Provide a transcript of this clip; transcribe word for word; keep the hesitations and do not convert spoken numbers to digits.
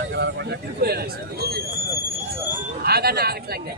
ఆగనే ఆగట్లే.